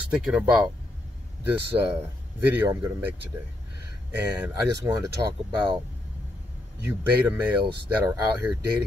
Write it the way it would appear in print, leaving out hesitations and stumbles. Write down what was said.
Thinking about this video I'm going to make today, and I just wanted to talk about you beta males that are out here dating.